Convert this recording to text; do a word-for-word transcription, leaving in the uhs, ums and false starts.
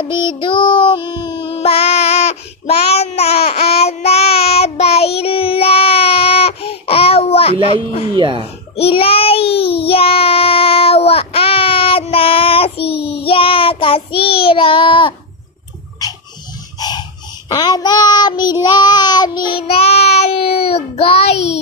عابد ما من أناب إلا ইলাইয়া। إلي وأناسيا كثيرا أنا ملا من الغي.